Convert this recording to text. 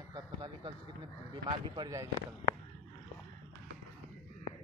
पता नहीं कल से कितने बीमार भी पड़ जाएंगे कल।